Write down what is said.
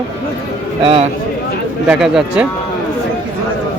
দেখা যাচ্ছে।